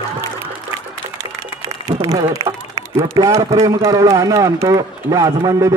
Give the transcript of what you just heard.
ये प्यार प्रेम का रोला है ना, हम तो लिहाज मंडे।